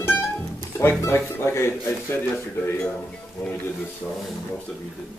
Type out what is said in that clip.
Like I said yesterday when we did this song, and most of you didn't.